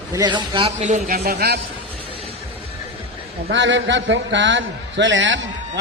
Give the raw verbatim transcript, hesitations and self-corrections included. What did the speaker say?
มีเลขกำกับมีรุ่นกันบ่ครับ มาเลยครับสงกราร สวยแหลม